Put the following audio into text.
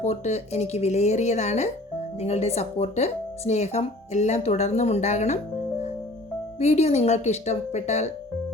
Support എനിക്ക് വിലയേറിയതാണ്. നിങ്ങളുടെ support, സ്നേഹം എല്ലാം തുടർന്നും ഉണ്ടാകണം. വീഡിയോ നിങ്ങൾക്ക് ഇഷ്ടപ്പെട്ടാൽ